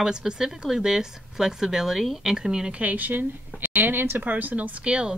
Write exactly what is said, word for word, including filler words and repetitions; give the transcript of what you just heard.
I would specifically list flexibility and communication and interpersonal skills.